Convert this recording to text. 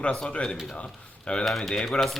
써줘야 됩니다. 자, 그 다음에 nav라.